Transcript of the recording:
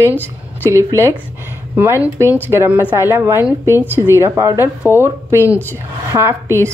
Pinch chilli flakes, 1 pinch garam masala, 1 pinch ज़ीरा powder, 4 pinch half tea.